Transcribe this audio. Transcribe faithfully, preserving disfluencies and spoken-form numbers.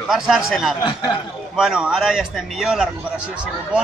Barça-Arsenal. Bueno, ara ja estem millor, la recuperació ha sigut bona.